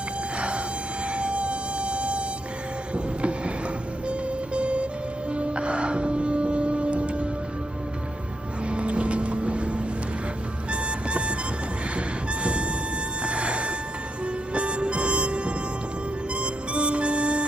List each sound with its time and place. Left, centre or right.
1.0 s music: right
2.9 s a sound: right
4.1 s music: right
8.6 s boat: right
10.7 s music: right
12.4 s music: right
13.2 s a sound: right
14.2 s music: right
16.3 s harmonica: right